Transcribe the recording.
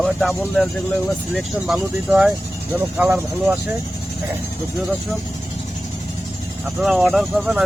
আবার double layer যেগুলো, এগুলো সিলেকশন ভালো দিতে হয় যেন কালার ভালো আসে। তো প্রিয় দর্শক, আপনারা অর্ডার করবেন।